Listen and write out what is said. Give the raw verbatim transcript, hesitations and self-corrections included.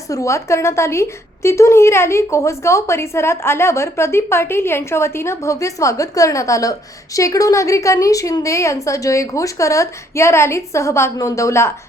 सुरुवात करण्यात आली. तिथून ही रॅली कोहोजगाव परिसरात आल्यावर प्रदीप पाटील यांच्या वतीनं भव्य स्वागत करण्यात आलं. शेकडो नागरिकांनी शिंदे यांचा जयघोष करत या रॅलीत सहभाग नोंदवला.